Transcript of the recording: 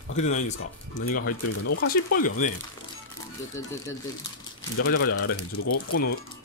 開けてないんですか？何が入ってるかね。お菓子っぽいけどね。じゃかじゃかじゃあれへん。ちょっとこの。